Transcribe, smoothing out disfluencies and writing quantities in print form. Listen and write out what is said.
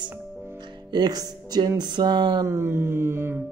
Extension.